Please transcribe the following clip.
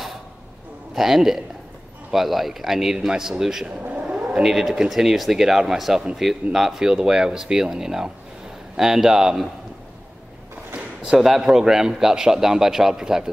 To end it. But like, I needed my solution. I needed to continuously get out of myself and not feel the way I was feeling, you know? And so that program got shut down by Child Protective.